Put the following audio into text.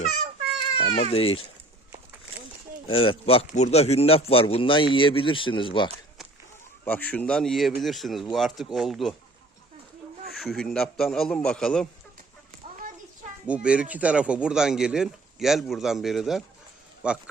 Ama değil. Evet bak burada hünnap var. Bundan yiyebilirsiniz bak. Bak şundan yiyebilirsiniz. Bu artık oldu. Şu hünnaptan alın bakalım. Bu beriki tarafa buradan gelin. Gel buradan beriden. Bak.